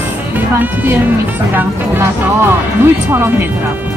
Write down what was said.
일반 티라미수랑 달라서 물처럼 되더라고요.